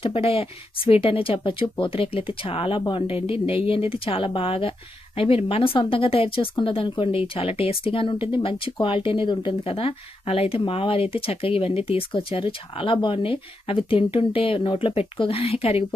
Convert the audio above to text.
ఇష్టపడే స్వీట్ అనే చెప్పొచ్చు. పూతరేకులు అయితే చాలా బాగుంటాయండి. నెయ్యి అనేది చాలా బాగా, I mean మన సొంతంగా తయారు చేసుకున్నది అనుకోండి, చాలా టేస్టీగానే ఉంటుంది, మంచి క్వాలిటీ అనేది ఉంటుంది కదా. అలా అయితే మా వారైతే చక్కగా ఇవన్నీ తీసుకొచ్చారు, చాలా బాగున్నాయి. అవి తింటుంటే నోట్లో పెట్టుకోగానే కరిగిపో.